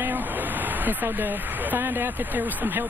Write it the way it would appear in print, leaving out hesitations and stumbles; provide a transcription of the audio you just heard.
Now. And so to find out that there was some help.